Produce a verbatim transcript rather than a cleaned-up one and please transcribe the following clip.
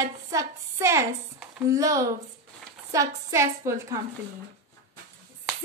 Success loves successful company.